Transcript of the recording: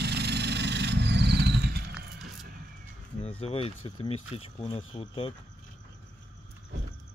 Называется это местечко у нас вот так.